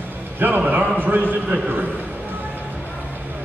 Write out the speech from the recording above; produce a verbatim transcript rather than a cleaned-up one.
Gentlemen, arms raised in victory.